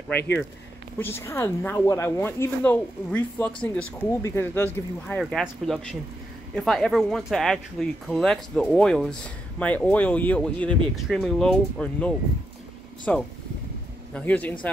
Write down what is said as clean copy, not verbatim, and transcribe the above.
Right here, which is kind of not what I want, even though refluxing is cool because it does give you higher gas production. If I ever want to actually collect the oils, my oil yield will either be extremely low or no. So, now here's the inside.